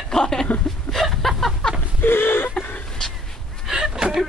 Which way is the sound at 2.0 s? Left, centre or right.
Left.